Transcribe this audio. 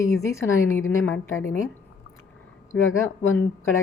Easy. So ನಾನು ಇದನ್ನೇ ಮಾಡ್ತಾಯಿದ್ದೀನಿ. ಇವಾಗ ಒಂದು ಕಡಾಯಿ.